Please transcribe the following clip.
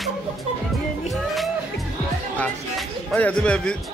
Ah, wọ́n yẹ tí bẹ́ẹ̀ fi.